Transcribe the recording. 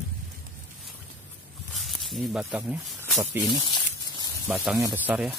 Ini batangnya seperti ini. Batangnya besar ya.